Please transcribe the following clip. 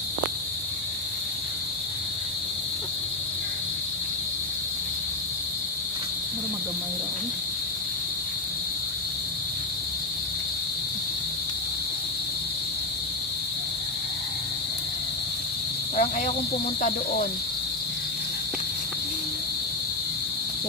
Mura magamay ra oy. Parang ayaw kong pumunta doon.